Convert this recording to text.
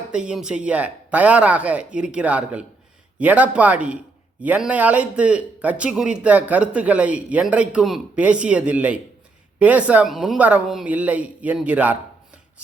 செய்ய தயாராக இருக்கிறார்கள். எடப்பாடி என்னை அழைத்து கட்சி குறித்த கருத்துக்களை என்றைக்கும் பேசியதில்லை, பேச முன்வரவும் இல்லை என்கிறார்.